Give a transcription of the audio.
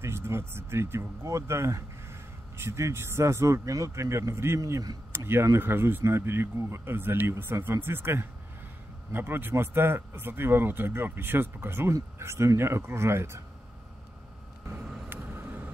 2023 года, 4 часа 40 минут примерно времени. Я нахожусь на берегу залива Сан-Франциско, напротив моста Золотые ворота Беркли. Сейчас покажу, что меня окружает.